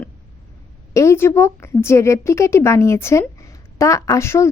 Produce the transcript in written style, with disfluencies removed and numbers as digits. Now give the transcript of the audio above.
এই যুবক যে রেপ্লিকাটি বানিয়েছেন তা আসল।